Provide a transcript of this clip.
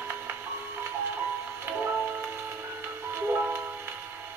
(no speech)